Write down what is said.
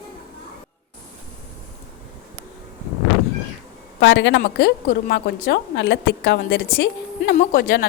பாருங்கள், நமக்கு குருமா கொஞ்சம் நல்லா திக்காக வந்துருச்சு. இன்னமும் கொஞ்சம்.